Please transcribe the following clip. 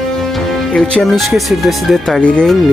Eu tinha me esquecido desse detalhe, ele é